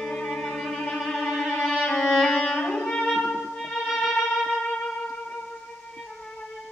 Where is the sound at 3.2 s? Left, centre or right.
Centre.